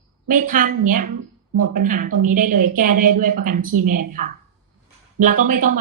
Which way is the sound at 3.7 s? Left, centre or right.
Right.